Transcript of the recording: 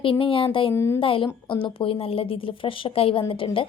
പിന്നെ ഞാൻ എന്തായാലും ഒന്ന് പോയി നല്ല രീതിയിൽ ഫ്രഷൊക്കെ ആയി വന്നിട്ടുണ്ട്.